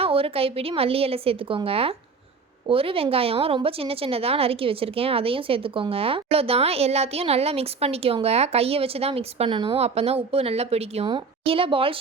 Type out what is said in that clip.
ஒரு கைப்பிடி மல்லி இலை சேர்த்துக்கோங்க. ஒரு வெங்காயம் ரொம்ப சின்ன சின்னதாக நறுக்கி வச்சுருக்கேன், அதையும் சேர்த்துக்கோங்க. அவ்வளோதான், எல்லாத்தையும் நல்லா மிக்ஸ் பண்ணிக்கோங்க. கையை வச்சு தான் மிக்ஸ் பண்ணணும், அப்போ தான் உப்பு நல்லா பிடிக்கும். கீழே பால்.